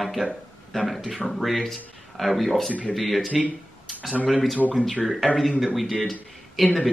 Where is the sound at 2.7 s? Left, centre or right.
Left.